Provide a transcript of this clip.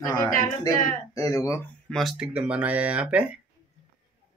हाँ देखो, ये देखो मस्त एकदम बनाया है यहाँ पे।